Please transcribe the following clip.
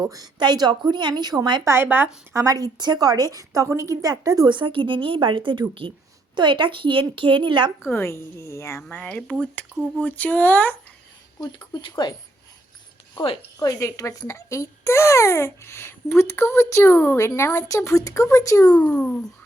তাই যখনই আমি সময় পাই বা আমার ইচ্ছে করে তখনই কিন্তু একটা ধোসা কিনে নিয়েই বাড়িতে ঢুকি। তো এটা খেয়ে খেয়ে নিলাম। কই রে আমার বুতকু বুচো, বুতকু বুচু কই কই কই দেখতে পাচ্ছি না। এই তো ভুতকু বুচু, এর নাম হচ্ছে ভুতকু বুচু।